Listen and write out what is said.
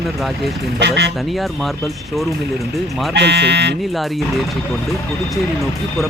ராஜேஷ் என்பவர் தனியார் marbles ஷோரூமிலிருந்து மார்பல்ஸை mini லாரியில் ஏற்றிக்கொண்டு புதுச்சேரி நோக்கி.